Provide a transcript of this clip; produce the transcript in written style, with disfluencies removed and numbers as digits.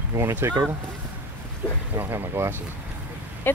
You want to take over? I don't have my glasses.